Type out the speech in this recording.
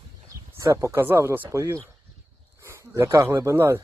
Все показав, розповів, яка глибина.